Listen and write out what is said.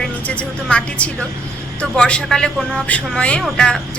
নিচে যেহেতু মাটি ছিল, তো বর্ষাকালে কোনো এক সময়ে ওটা।